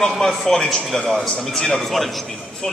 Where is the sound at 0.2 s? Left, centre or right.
Centre.